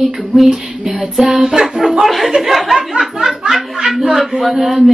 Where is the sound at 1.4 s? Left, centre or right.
Right.